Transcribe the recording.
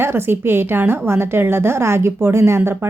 Recipe ആയിട്ടാണ് വന്നിട്ടുള്ളത്. റാഗിപ്പൊടി നേന്ത്രപ്പഴം.